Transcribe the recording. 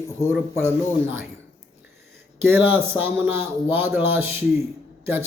होरपळलो नाही. केला सामना वादळाशी. त्याच्या.